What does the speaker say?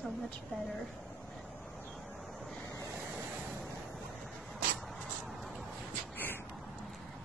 So much better.